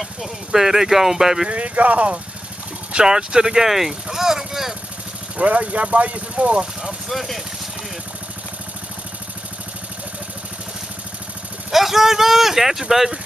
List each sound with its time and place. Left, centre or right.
0.0 s speech: centre
1.5 s speech: right
2.9 s speech: right; by 4.7 s centre
5.4 s speech: right
7.2 s speech: centre
11.7 s speech: centre